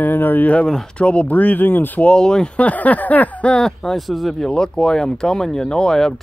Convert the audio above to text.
And are you having trouble breathing and swallowing? I says, if you look why I'm coming, you know I have